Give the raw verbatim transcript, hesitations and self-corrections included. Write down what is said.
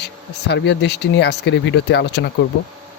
Serbia দেশটি নিয়ে আজকের এই ভিডিওতে আলোচনা করব।